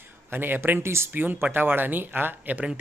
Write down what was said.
અને apprentice peon પટાવાળાની આ apprentice.